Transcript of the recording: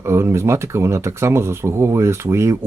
Нумізматика, вона так само заслуговує своєї.